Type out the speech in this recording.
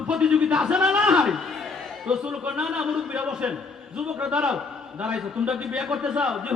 প্রতিযোগিতা আছে না নাই? রসুল কয়, না না মুরব্বীরা বসেন, যুবকরা দাঁড়াও, দাঁড়াইছো, তোমরা কি বিয়ে করতে চাও? জি।